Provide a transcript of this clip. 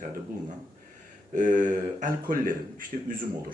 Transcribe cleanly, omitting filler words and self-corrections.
Bulunan alkollerin, işte üzüm olur,